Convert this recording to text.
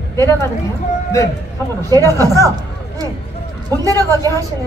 내려가도 돼요? 네, 상관없습니다. 내려가서 네, 못 내려가게 하시는.